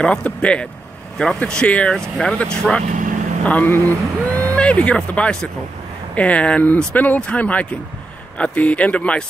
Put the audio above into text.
Get off the bed, get off the chairs, get out of the truck, maybe get off the bicycle, and spend a little time hiking. At the end of my